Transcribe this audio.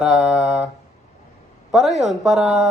Para yun, para.